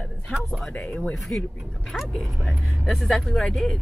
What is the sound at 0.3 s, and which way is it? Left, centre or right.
Speech, left.